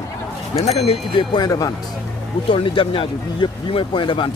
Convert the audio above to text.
Mais naka ngay ubbee point de vente bu toll ni Diamniadio bii yëpp, bii mooy point de vente.